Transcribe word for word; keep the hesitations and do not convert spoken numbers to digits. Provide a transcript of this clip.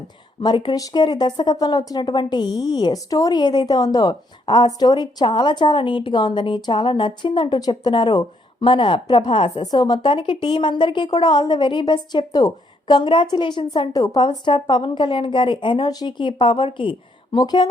మరి క్రిష్ గారి దర్శకత్వంలో వచ్చినటువంటి ఈ స్టోరీ ఏదైతే ఉందో ఆ స్టోరీ చాలా చాలా నీట్గా ఉందని, చాలా నచ్చిందంటూ చెప్తున్నారు మన ప్రభాస్. సో మొత్తానికి టీం అందరికీ కూడా all the very best చెప్తూ, కంగ్రాచులేషన్స్ అంటూ పవర్ స్టార్ పవన్ కళ్యాణ్ గారి ఎనర్జీకి, పవర్కి ముఖ్యంగా.